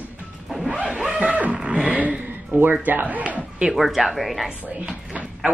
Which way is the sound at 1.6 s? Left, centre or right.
Right.